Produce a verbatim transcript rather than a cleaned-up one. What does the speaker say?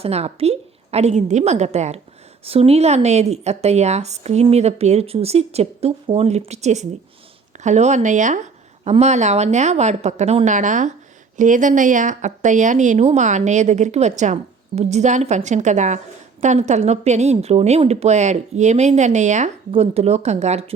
ఆపి అడిగింది మంగతయారు. సునీల్ అన్నయ్యది అత్తయ్య, స్క్రీన్ మీద పేరు చూసి చెప్తూ ఫోన్ లిఫ్ట్ చేసింది. హలో అన్నయ్య. అమ్మా లావణ్య, వాడు పక్కన ఉన్నాడా? లేదన్నయ్య, అత్తయ్య నేను మా అన్నయ్య దగ్గరికి వచ్చాము. బుజ్జిదాని ఫంక్షన్ కదా, తను తలనొప్పి అని ఇంట్లోనే ఉండిపోయాడు. ఏమైంది అన్నయ్య? గొంతులో కంగారు.